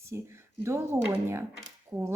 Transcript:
Долоня, кулак.